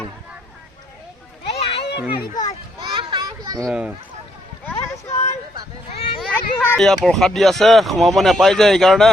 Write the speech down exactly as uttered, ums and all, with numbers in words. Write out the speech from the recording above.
উম। অ। এয়া প্ৰসাদ দি আছে, সোমাব নাপায় যে সেইকাৰণে।